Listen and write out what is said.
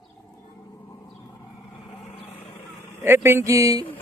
ए Pinky.